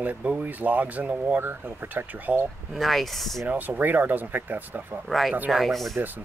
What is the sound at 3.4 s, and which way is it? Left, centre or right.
Speech, right.